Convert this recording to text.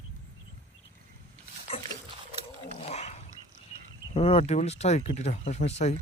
അടിപൊളി സ്ട്രൈക്ക് കിട്ടിട്ടാ, പക്ഷെ മിസ്സായി.